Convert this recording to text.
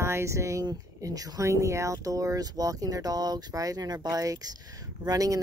Enjoying the outdoors, walking their dogs, riding their bikes, running in